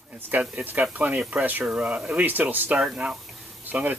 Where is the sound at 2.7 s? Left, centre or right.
Right.